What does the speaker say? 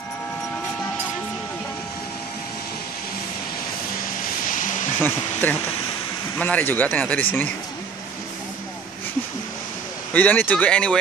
Ternyata menarik juga ternyata di sini. We don't need to go anywhere.